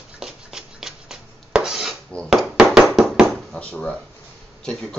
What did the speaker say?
Boom. That's a wrap. Take your